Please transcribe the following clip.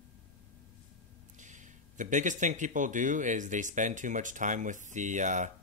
The biggest thing people do is they spend too much time with the